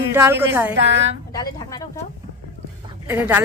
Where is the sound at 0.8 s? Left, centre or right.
Right.